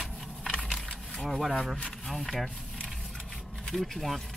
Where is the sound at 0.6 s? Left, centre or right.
Centre.